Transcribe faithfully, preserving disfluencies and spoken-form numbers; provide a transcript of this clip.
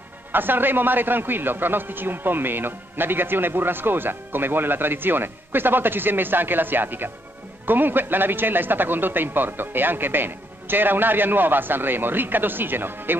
A Sanremo mare tranquillo, pronostici un po' meno, navigazione burrascosa, come vuole la tradizione. Questa volta ci si è messa anche l'asiatica. Comunque la navicella è stata condotta in porto, e anche bene. C'era un'aria nuova a Sanremo, ricca d'ossigeno e un